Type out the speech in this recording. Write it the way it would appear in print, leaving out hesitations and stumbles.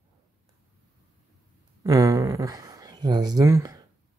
Жаздым.